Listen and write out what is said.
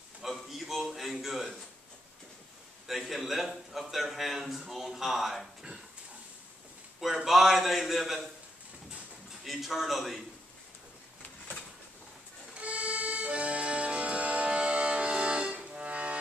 Of evil and good. They can lift up their hands on high, whereby they liveth eternally.